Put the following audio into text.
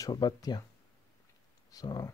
But yeah, so.